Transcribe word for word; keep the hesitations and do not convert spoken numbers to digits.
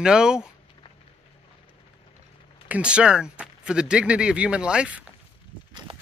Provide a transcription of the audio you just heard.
No concern for the dignity of human life.